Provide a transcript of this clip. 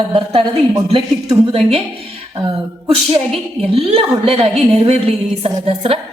ಬರ್ತಾ ಇರೋದು ಈ ಮೊಡ್ಲಕ್ಕಿ ತುಂಬದಂಗೆ ಖುಷಿಯಾಗಿ ಎಲ್ಲ ಒಳ್ಳೇದಾಗಿ ನೆರವೇರಲಿ ಈ ಸಲ ದಸರಾ.